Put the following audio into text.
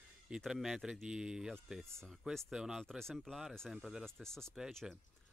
i 3 metri di altezza. Questo è un altro esemplare, sempre della stessa specie.